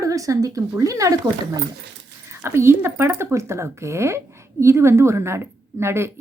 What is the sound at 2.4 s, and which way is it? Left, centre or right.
Speech, right.